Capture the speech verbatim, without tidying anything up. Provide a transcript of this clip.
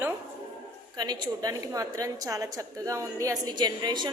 కానీ చూడడానికి మాత్రం చాలా చక్కగా ఉంది. అసలు ఈ జనరేషన్.